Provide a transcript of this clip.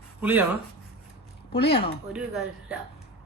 പുളിയാണോ? പുളിയാണോ? ഒരു വികാരമില്ല.